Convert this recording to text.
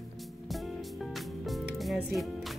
Na zip.